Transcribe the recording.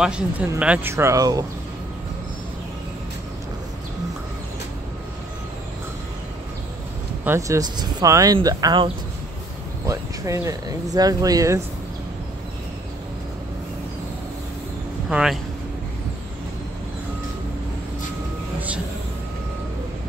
Washington Metro. Let's just find out what train it exactly is. Alright.